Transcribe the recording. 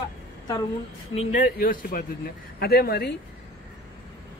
தரும் நீங்களே யோசிச்சு பார்த்துக்குங்க. அதே மாதிரி.